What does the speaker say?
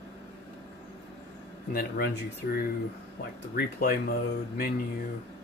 And then it runs you through like the replay mode, menu,